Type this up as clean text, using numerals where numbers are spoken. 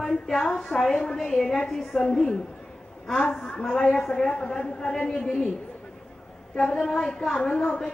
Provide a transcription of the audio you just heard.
पण त्या शाळेमध्ये येण्याची संधी आज मला या सगळ्या पदाधिकाऱ्यांनी दिली, त्याबद्दल मला इतका आनंद होतोय.